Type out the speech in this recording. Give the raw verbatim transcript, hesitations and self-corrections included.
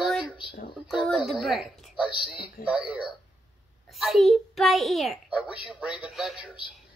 Good, good bird. By sea, by air. Sea by air. I wish you brave adventures.